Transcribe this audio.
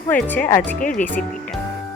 হয়েছে আজকের রেসিপিটা।